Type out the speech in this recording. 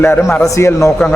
எல்லாரும் அரசியல் நோக்கங்கள்.